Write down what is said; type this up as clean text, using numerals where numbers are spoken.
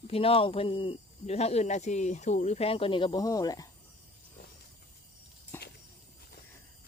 พี่น้องเพิ่นอยู่ทางอื่นอาจสิถูกหรือแพงกว่านี้ก็บ่ฮู้แหละ